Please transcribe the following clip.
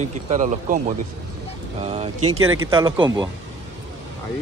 Quitar a los combos, dice. ¿Quién quiere quitar los combos?